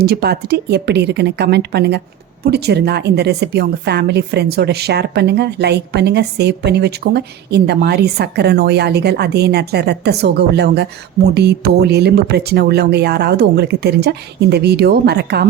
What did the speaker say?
செஞ்சு பார்த்துட்டு எப்படி இருக்குன்னு கமெண்ட் பண்ணுங்கள். பிடிச்சிருந்தா இந்த ரெசிபி உங்கள் ஃபேமிலி ஃப்ரெண்ட்ஸோட ஷேர் பண்ணுங்கள், லைக் பண்ணுங்கள், சேவ் பண்ணி வச்சுக்கோங்க. இந்த மாதிரி சர்க்கரை நோயாளிகள், அதே நேரத்தில் ரத்த சோகை உள்ளவங்க, முடி, தோல், எலும்பு பிரச்சனை உள்ளவங்க யாராவது உங்களுக்கு தெரிஞ்சால் இந்த வீடியோவை மறக்காமல்.